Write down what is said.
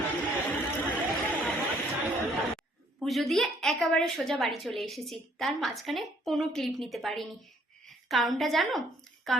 পুজো দিয়ে একেবারে সোজা বাড়ি চলে এসেছি, তার মাঝখানে কোনো ক্লিপ নিতে পারিনি। কারণটা জানো?